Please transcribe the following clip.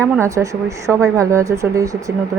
কেমন আছো? আশা করি সবাই ভালো আছো। চলে এসেছি নতুন।